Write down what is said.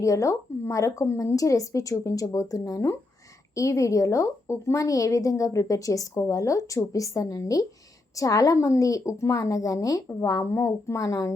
వీడియోలో మరొక మంచి రెసిపీ చూపించబోతున్నాను. ఈ వీడియోలో ఉప్మాని ఏ విధంగా ప్రిపేర్ చేసుకోవాలో చూపిస్తానండి. చాలామంది ఉప్మా అనగానే వామ్మో ఉప్మానా.